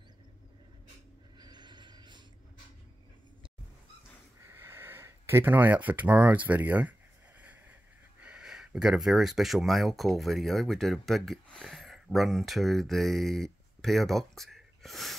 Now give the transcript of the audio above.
Keep an eye out for tomorrow's video. We've got a very special mail call video. We did a big run to the PO box.